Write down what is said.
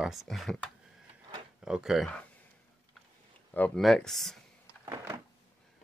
Okay. Up next.